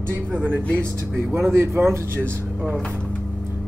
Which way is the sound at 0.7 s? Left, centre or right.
Right.